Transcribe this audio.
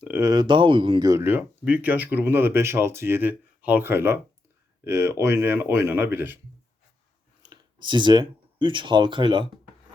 daha uygun görülüyor. Büyük yaş grubunda da 5, 6, 7 halkayla oynanabilir. Size 3 halkayla.